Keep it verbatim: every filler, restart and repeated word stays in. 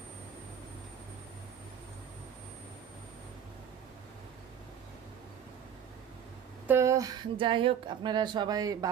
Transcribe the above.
তো যাই হোক, আপনারা সবাই।